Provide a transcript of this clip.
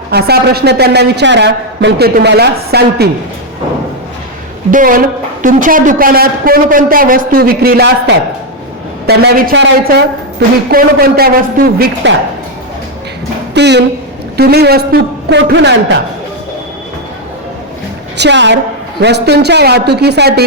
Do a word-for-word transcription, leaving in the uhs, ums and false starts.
असा प्रश्न त्यांना विचारा, मग ते तुम्हाला सांगतील. दोन, तुमच्या दुकानात कोणकोणत्या वस्तू विक्रीला असतात? त्यांना विचारायचं, तुम्ही कोणकोणत्या वस्तू विकता? तीन, तुम्ही वस्तू कोठून आणता? चार, वस्तूंच्या वाहतुकीसाठी.